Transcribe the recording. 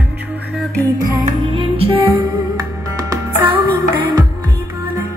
当初何必太认真？早明白梦里不能。